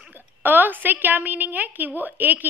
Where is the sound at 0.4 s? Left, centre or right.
Right.